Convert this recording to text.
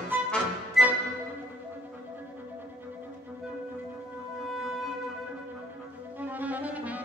(no speech)